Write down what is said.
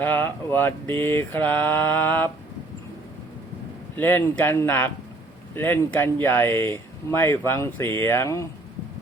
สวัสดีครับ เล่นกันหนัก เล่นกันใหญ่ไม่ฟังเสียง